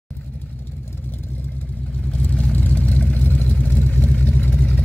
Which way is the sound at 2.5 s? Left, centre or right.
Left.